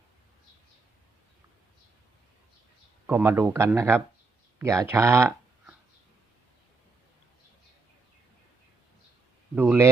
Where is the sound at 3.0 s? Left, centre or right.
Centre.